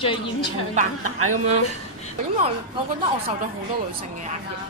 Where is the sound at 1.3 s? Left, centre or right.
Right.